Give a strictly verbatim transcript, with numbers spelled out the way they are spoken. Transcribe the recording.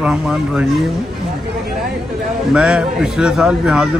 रहमान रहीम। मैं पिछले साल भी हाजिर।